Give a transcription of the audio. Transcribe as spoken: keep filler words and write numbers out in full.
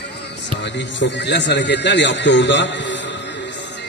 Salih çok klas hareketler yaptı orada.